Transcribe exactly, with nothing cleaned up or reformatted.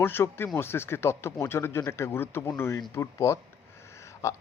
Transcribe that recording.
শক্তি মস্তিষ্কে তথ্য পৌঁছানোর জন্য একটা গুরুত্বপূর্ণ ইনপুট পথ।